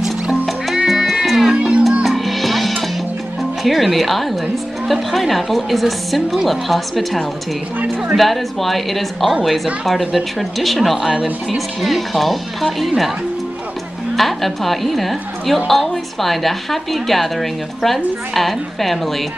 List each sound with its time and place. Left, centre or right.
0.0 s music: centre
1.6 s music: right
2.0 s music: centre
3.6 s a woman's voice: centre
8.2 s a woman's voice: centre
14.1 s a woman's voice: centre